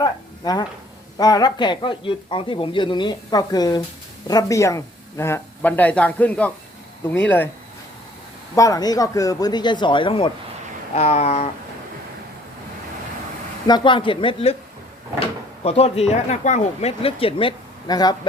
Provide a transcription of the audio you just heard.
นะฮะก็รับแขกก็ยืนเอาที่ผมยืนตรงนี้ก็คือระเบียงนะฮะบันไดทางขึ้นก็ตรงนี้เลย บ้านหลังนี้ก็คือพื้นที่ใช้สอยทั้งหมด หน้ากว้าง 7 เมตรลึก ขอโทษทีฮะหน้ากว้าง 6 เมตร ลึก 7 เมตรนะครับ